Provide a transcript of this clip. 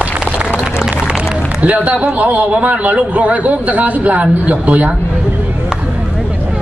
แล้วถ้าผมเอางบประมาณมาลงคลองไอ้โค้งสัก50 ล้านยกตัวอย่าง